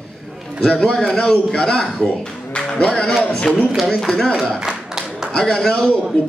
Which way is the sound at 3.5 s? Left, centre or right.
Centre.